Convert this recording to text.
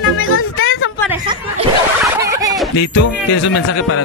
Amigos, ¿ustedes son pareja? ¿Y tú? ¿Tienes un mensaje para